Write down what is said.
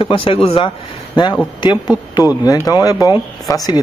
Consegue usar, né, o tempo todo, né? Então é bom, facilita.